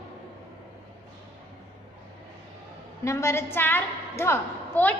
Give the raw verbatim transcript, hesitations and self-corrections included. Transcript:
Number ચાર, the port.